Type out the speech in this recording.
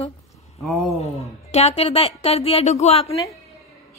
क्या कर दिया डुगू आपने?